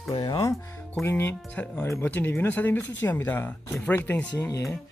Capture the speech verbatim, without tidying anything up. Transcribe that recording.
거예요. 고객님 사- 어, 멋진 리뷰는 사장님도 출칭합니다. 예, break dancing. 예.